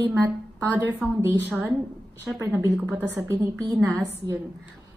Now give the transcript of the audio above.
Matte Powder Foundation. Syempre, nabili ko pa to sa Pilipinas. Yun.